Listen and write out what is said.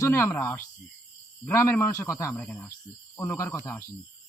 জন্য আমরা আসছি, গ্রামের মানুষের কথা আমরা এখানে আসছি, অন্য কারোর কথা আসিনি।